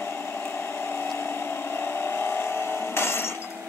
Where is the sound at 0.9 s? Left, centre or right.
Left.